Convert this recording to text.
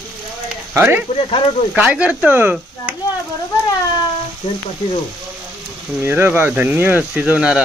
अरे काय करत? बरोबर. मेरा बा धन्य शिजवणारा.